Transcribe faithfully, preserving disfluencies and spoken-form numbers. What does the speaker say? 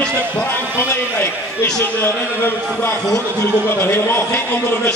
Brian van Ewijk is een renner, we hebben het vandaag gehoord natuurlijk ook dat er helemaal geen andere wedstrijd.